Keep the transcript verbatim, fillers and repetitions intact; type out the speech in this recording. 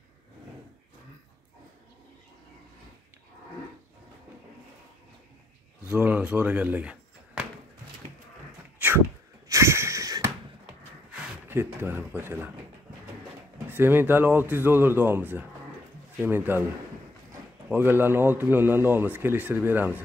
Zo'rini so'raganlarga. Ketdi mana bu qochalar. Semental olti yuz dollar deyapmiz. Sementalni. Qolganlarni olti milliondan deyapmiz, kelishtirib beramiz.